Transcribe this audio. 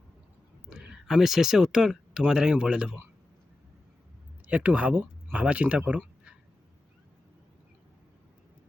আমি শেষে উত্তর তোমাদের আমি বলে দেবো। একটু ভাবো, ভাবা চিন্তা করো।